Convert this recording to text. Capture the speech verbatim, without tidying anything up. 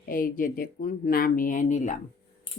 এই যে দেখুন, নামিয়ে নিলাম।